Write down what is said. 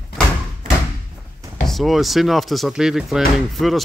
So ist sinnhaftes Athletiktraining für das